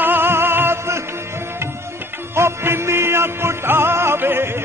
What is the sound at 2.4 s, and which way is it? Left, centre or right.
Music, right.